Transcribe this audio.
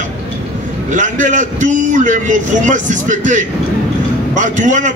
Landela tous les mouvements suspectés. Bato wana.